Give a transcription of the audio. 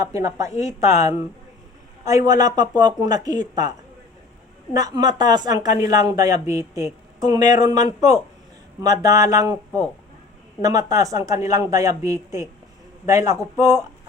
Pinapaitan ay wala pa po akong nakita na mataas ang kanilang diabetic. Kung meron man po, madalang po na mataas ang kanilang diabetic. Dahil ako po